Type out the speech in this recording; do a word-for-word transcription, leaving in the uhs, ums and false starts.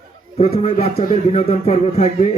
প্রথমে বাচ্চাদের বিনোদন পর্ব থাকবে।